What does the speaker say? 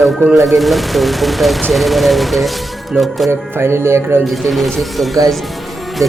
উকং লাগিয়ে নিলাম। তো উকংটা ছেড়ে মানে আমি ওকে নক করে ফাইনালি এক রাউন্ড জিতে নিয়েছি। তো গাইজ।